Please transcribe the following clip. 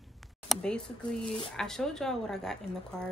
Basically, I showed y'all what I got in the car.